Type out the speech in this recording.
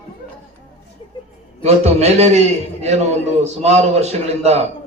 ಇವತ್ತು ಮೇಲೇರಿ ಏನು ಒಂದು ಸುಮಾರು ವರ್ಷಗಳಿಂದ.